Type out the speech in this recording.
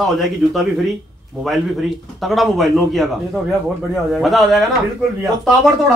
हो जाएगी, जूता भी फ्री, मोबाइल भी फ्री, तगड़ा मोबाइल नोकिया का। ये तो भैया बहुत बढ़िया हो जाएगा, मजा हो जाएगा ना। बिल्कुल भैया। तो ताबड़तोड़।